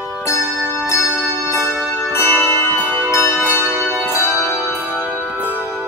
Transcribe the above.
(no speech)